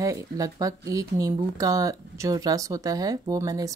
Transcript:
लगभग एक नींबू का जो रस होता है वो मैंने।